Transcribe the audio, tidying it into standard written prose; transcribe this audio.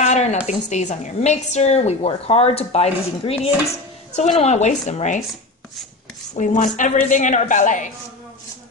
Nothing stays on your mixer. We work hard to buy these ingredients, so we don't want to waste them, right? We want everything in our belly.